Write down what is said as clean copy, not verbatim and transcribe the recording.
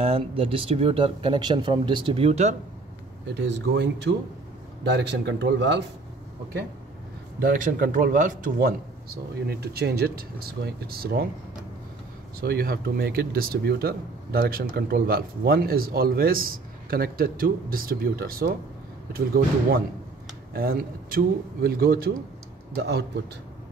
And the distributor connection from distributor, it is going to direction control valve. Okay, direction control valve to 1. So you need to change it, it's wrong. So you have to make it distributor direction control valve. 1 is always connected to distributor, so it will go to 1, and 2 will go to the output.